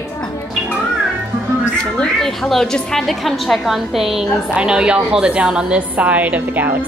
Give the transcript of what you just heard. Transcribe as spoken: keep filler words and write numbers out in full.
Absolutely. Hello. Just had to come check on things. I know y'all hold it down on this side of the galaxy.